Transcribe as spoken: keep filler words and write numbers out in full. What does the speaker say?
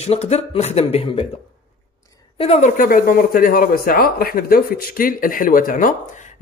نقدر نخدم به من بعد. إذا دركا بعد ما مرت عليها ربع ساعة راح نبداو في تشكيل الحلوة تاعنا.